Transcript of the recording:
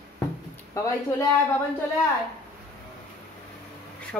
বাবাই চলে আয়, বাবান চলে আয়।